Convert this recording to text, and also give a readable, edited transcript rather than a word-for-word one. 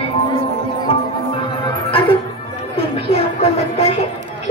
अगर फिर भी आपको लगता है।